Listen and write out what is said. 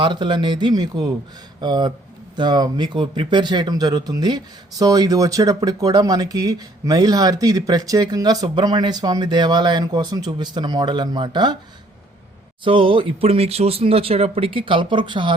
హారతులు అనేది మీకు ప్రిపేర్ చేయడం జరుగుతుంది. సో ఇది వచ్చేటప్పటికి కూడా మనకి మెయిల్ హారతి. ఇది ప్రత్యేకంగా సుబ్రహ్మణ్య స్వామి దేవాలయం కోసం చూపిస్తున్న మోడల్ అన్నమాట. సో ఇప్పుడు మీకు చూస్తుంది వచ్చేటప్పటికి కల్పవృక్ష.